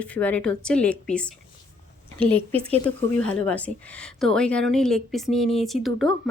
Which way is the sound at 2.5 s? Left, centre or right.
Right.